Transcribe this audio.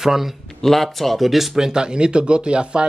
From laptop to this printer, you need to go to your file